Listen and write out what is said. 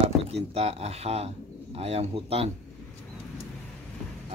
Pecinta AHA ayam hutan.